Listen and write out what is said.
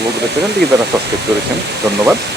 বন্ধুরা, চ্যানেলটিকে যারা সাবস্ক্রাইব করেছেন ধন্যবাদ।